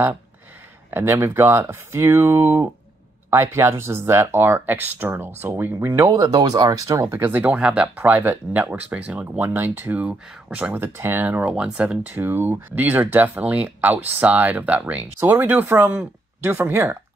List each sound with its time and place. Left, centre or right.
0.9 s speech: right
6.1 s speech: right; by 8.1 s centre
8.1 s speech: right
10.7 s speech: right